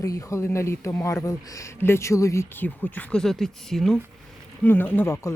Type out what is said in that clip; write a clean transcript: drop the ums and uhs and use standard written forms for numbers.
Приїхали на літо Марвел для чоловіків. Хочу сказати ціну. Ну, нова колекція.